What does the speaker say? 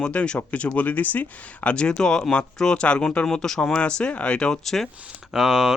মধ্যে আমি সব কিছু বলে দিছি। আর যেহেতু মাত্র 4 ঘন্টার মতো সময় আছে, আর এটা হচ্ছে।